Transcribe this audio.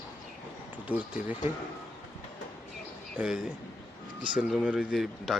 একটু দূর থেকে দেখে, এই যে কিচেন রুমের ওই যে।